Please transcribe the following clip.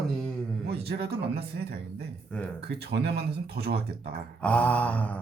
뭐 이제라도 만났으니 다행인데 네. 그 전에 만났으면 더 좋았겠다. 아.